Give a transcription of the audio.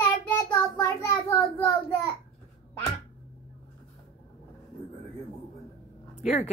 We better get moving. You're good.